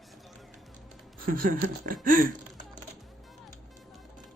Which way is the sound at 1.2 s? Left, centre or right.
Right.